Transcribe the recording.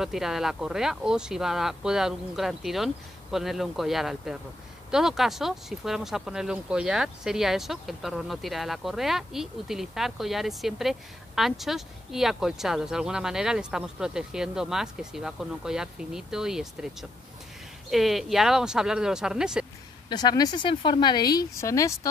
Tira de la correa o si puede dar un gran tirón, ponerle un collar al perro. En todo caso, si fuéramos a ponerle un collar, sería eso, que el perro no tira de la correa, y utilizar collares siempre anchos y acolchados. De alguna manera le estamos protegiendo más que si va con un collar finito y estrecho. Y ahora vamos a hablar de los arneses. Los arneses en forma de I son estos.